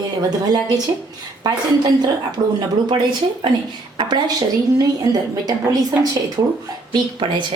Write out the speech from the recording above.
વધવા લાગે છે, પાચન તંત્ર આપણું નબળું પડે છે અને આપણા શરીરની અંદર મેટાબોલિઝમ છે એ થોડું વીક પડે છે.